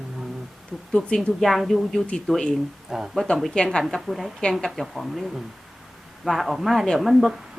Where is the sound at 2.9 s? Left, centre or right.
Centre.